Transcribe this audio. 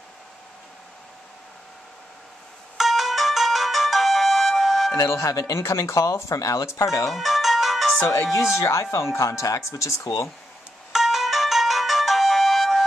And it'll have an incoming call from Alex Pardow. So it uses your iPhone contacts, which is cool.